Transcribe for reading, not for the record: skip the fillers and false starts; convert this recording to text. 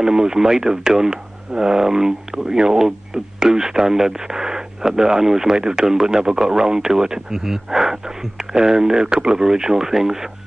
Animals might have done, you know, old blues standards that the Animals might have done but never got round to it. And a couple of original things.